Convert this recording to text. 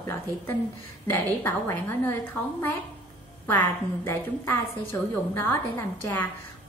Lọ thủy tinh để bảo quản ở nơi thoáng mát và để chúng ta sẽ sử dụng đó để làm trà.